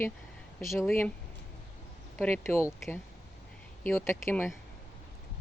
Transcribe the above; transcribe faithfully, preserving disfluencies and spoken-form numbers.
Жили перепілки. І отакими.